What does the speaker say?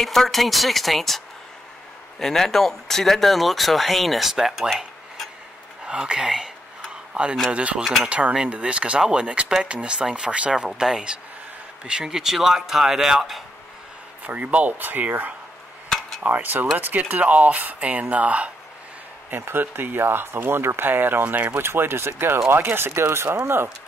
13 sixteenths. And that don't, see, that doesn't look so heinous that way. Okay. I didn't know this was going to turn into this because I wasn't expecting this thing for several days. Be sure and get your Loctite out for your bolts here. All right, so let's get it off and put the Wonderpad on there. Which way does it go? Oh, I guess it goes, I don't know.